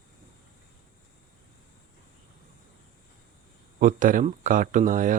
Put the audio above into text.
ഉത്തരം കാട്ടുനായ.